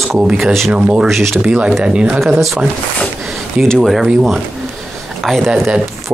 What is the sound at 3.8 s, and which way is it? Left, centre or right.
Speech, centre.